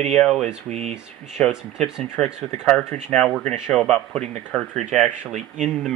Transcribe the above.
Video as we showed some tips and tricks with the cartridge. Now we're going to show about putting the cartridge actually in the